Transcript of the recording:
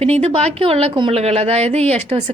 പിന്നെ ഇത് ബാക്കിയുള്ള കുമിളുകൾ, അതായത് ഈ അഷ്ടവസ.